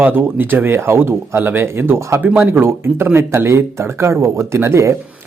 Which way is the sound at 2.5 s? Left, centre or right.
Right.